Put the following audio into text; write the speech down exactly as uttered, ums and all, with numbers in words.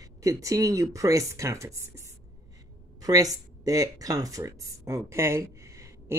Continue press conferences. Press that conference, okay?